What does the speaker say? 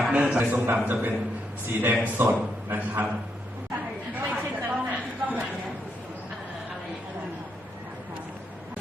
เนื่องจากทรงดำจะเป็นสีแดงสดนะครับ ไม่เช่นนั้นน่ะ อะไรอย่างนั้น